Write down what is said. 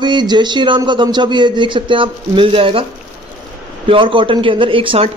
जय श्री राम का गमछा भी ये देख सकते हैं आप, मिल जाएगा प्योर कॉटन के अंदर, 160।